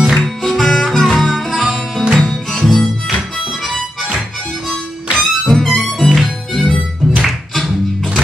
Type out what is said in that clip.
(no speech)